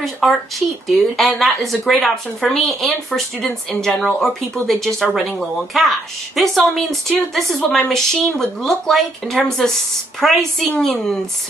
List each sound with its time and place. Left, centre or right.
0.0 s speech: centre
4.0 s speech: centre